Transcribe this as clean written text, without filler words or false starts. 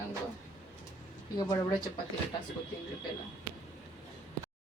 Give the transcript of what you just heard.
ಹಂಗೆ ಈಗ ಬಡ ಬಡ ಚಪಾತಿ ಲಟಾಸ್ಕೋತೀನಿ ರೀ ಪೆಲ್ಲ.